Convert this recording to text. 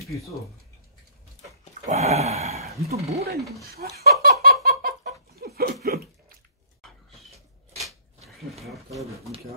있어. 와, 이또 뭐래 이거. 이렇게.